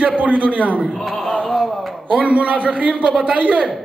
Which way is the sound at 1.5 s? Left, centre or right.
Centre.